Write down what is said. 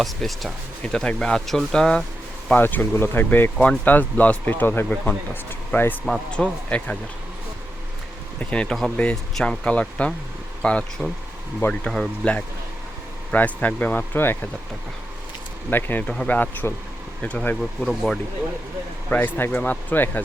Blouse পিসটা এটা থাকবে আঁচলটা, পাড়াচলগুলো থাকবে কন্ট্রাস্ট, ব্লাউজ পিসটাও থাকবে কন্ট্রাস্ট। প্রাইস মাত্র 1000। দেখেন এটা হবে চাম কালারটা, পাড়াচল, বডিটা হবে ব্ল্যাক। প্রাইস থাকবে মাত্র 1000 টাকা। দেখেন এটা হবে আঁচল, এটা থাকবে পুরো বডি, প্রাইস থাকবে মাত্র 1000।